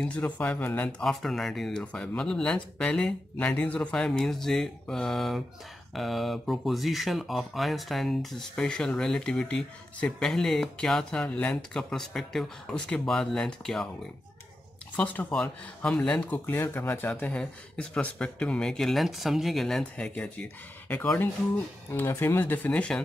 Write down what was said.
1905 and length after 1905। मतलब length पहले 1905 means the proposition of Einstein special relativity से पहले क्या था लेंथ का पर्सपेक्टिव, उसके बाद लेंथ क्या हो गई। First of all हम लेंथ को क्लियर करना चाहते हैं इस पर्सपेक्टिव में कि लेंथ समझें कि लेंथ है क्या चीज़। According to famous definition.